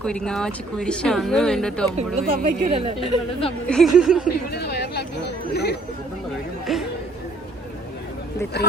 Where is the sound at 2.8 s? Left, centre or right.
Right.